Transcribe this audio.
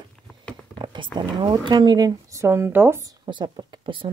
Acá está la otra, miren, son dos, o sea, porque pues son